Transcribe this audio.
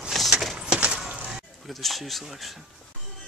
Look at the shoe selection.